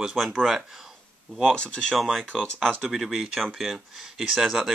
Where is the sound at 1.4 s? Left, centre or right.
Centre.